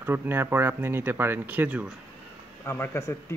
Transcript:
আখরোট নেওয়ার পরে আপনি নিতে পারেন খেজুর। আমার কাছে।